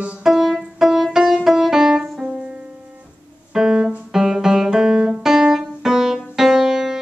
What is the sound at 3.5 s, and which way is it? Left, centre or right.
Piano, centre.